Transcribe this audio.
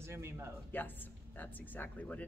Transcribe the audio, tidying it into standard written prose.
Zumimode. Yes, that's exactly what it